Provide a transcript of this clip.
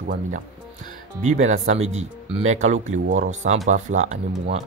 Cogoya min na, bi bɛnna samedi mai kalo tile 6 san 2020.